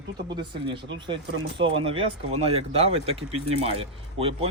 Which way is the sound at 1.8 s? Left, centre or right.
Centre.